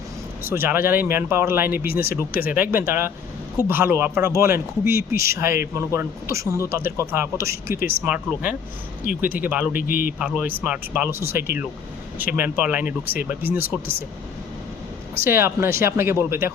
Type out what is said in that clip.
So যারা যারা এই ম্যান পাওয়ার লাইনে বিজনেসে ঢুকতেছে, দেখবেন তারা খুব ভালো। আপনারা বলেন খুবই পীর সাহেব, মনে করেন কত সুন্দর তাদের কথা, কত শিক্ষিত স্মার্ট লোক, হ্যাঁ, ইউকে থেকে ভালো ডিগ্রি, ভালো স্মার্ট, ভালো সোসাইটির লোক, সে ম্যান পাওয়ার লাইনে ঢুকছে বা বিজনেস করতেছে। সে আপনাকে বলবে, দেখো।